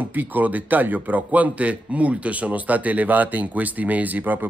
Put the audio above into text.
Un piccolo dettaglio però, quante multe sono state elevate in questi mesi proprio